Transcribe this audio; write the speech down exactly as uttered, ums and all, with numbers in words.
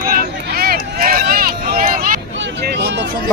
বান্ধব সংঘ।